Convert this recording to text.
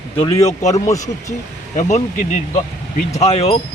দলীয় কর্মসূচি, এমনকি বিধায়ক।